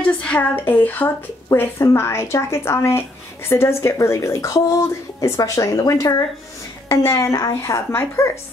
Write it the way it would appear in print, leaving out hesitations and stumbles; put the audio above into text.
I just have a hook with my jackets on it because it does get really, really cold, especially in the winter. And then I have my purse.